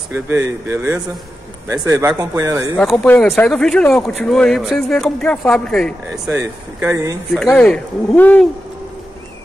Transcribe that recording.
Inscrever aí, beleza? É isso aí, vai acompanhando aí. Vai acompanhando, sai do vídeo não, continua aí pra vocês verem como que é a fábrica aí. É isso aí, fica aí, hein? Fica aí. Uhul!